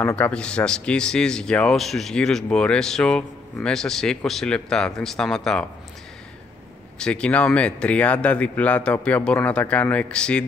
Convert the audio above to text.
Κάνω κάποιες ασκήσεις για όσους γύρους μπορέσω μέσα σε 20 λεπτά, δεν σταματάω. Ξεκινάω με 30 διπλά, τα οποία μπορώ να τα κάνω 60.